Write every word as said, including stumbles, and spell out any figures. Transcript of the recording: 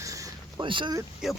Ось він, я.